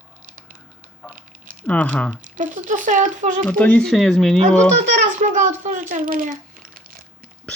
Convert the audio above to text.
Aha. No to to sobie otworzę No to nic się nie zmieniło. Albo to teraz mogę otworzyć, albo nie.